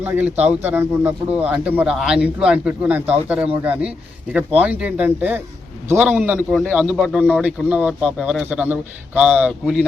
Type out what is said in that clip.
వెళ్ళి తాగుతారు అనుకున్నప్పుడు అంటే మరి ఆయన ఇంట్లో ఆయన పెట్టుకుని ఆయన తాగుతారేమో. కానీ ఇక్కడ పాయింట్ ఏంటంటే దూరం ఉందనుకోండి, అందుబాటులో ఉన్నవాడు ఇక్కడ ఉన్నవాడు పాప ఎవరైనా సరే అందరూ కూలీ.